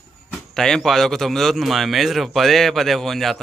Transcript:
Time 8:45 అవుతుంది. మా మేస్త్రి పదే పదే ఫోన్ చేస్తాను.